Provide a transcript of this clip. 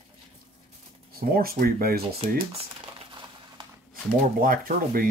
Some more sweet basil seeds. Some more black turtle bean.